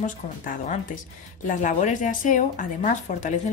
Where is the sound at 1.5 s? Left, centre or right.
Left.